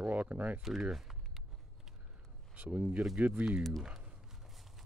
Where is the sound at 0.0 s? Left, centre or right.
Right.